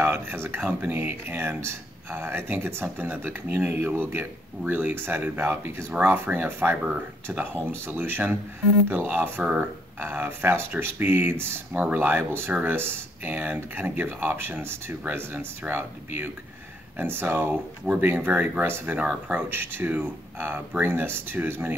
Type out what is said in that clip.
As a company, and I think it's something that the community will get really excited about because we're offering a fiber to the home solution that'll offer faster speeds, more reliable service, and kind of give options to residents throughout Dubuque. And so we're being very aggressive in our approach to bring this to as many